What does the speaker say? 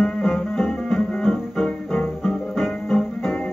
(no speech)